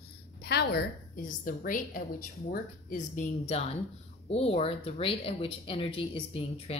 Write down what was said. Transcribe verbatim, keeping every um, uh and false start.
Power is the rate at which work is being done, or the rate at which energy is being transferred.